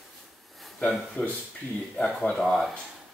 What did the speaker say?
Dann plus Pi r Quadrat.